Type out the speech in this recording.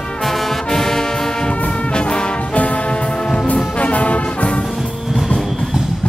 (no speech)